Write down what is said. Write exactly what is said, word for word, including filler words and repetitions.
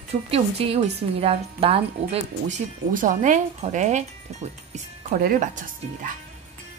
좁게 움직이고 있습니다. 만 오백오십오 선에 거래되고, 거래를 마쳤습니다.